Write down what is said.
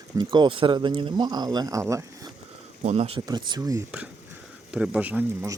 Нікого всередині нема, але вона ще працює і при бажанні можна.